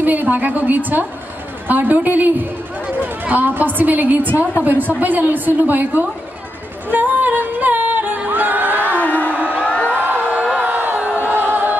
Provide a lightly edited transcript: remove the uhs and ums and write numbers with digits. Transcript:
पश्चिमेली भाकाको गीत छ, डोटेली पश्चिमेली गीत छ, तपाईँहरू सबैजनाले सुन्नुभएको।